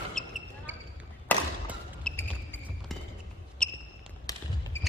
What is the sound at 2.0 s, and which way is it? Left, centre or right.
Basketball bounce, centre.